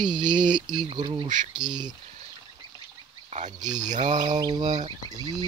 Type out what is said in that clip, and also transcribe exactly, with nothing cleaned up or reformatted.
Игрушки, одеяло и.